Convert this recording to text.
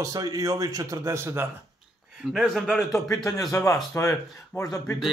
I ovih 40 dana. Ne znam da li je to pitanje za vas, to je možda pitanje.